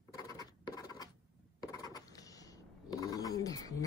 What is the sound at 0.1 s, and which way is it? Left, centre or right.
Scratch, centre.